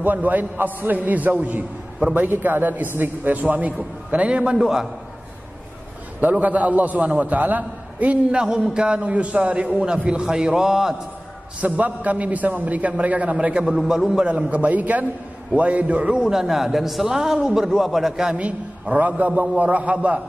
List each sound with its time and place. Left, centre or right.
0.0 s a man's voice: right
2.1 s a man's voice: right
4.6 s a man's voice: centre
6.4 s a man's voice: right
8.4 s a man's voice: centre
11.6 s a man's voice: right
13.7 s a man's voice: centre
14.3 s a man's voice: right
16.2 s a man's voice: centre
18.4 s a man's voice: right